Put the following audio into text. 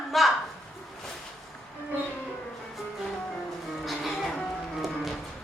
На.